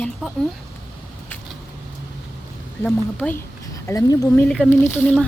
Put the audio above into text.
Yan pa, oh. Alam mga bay. Alam nyo, bumili kami nito ni.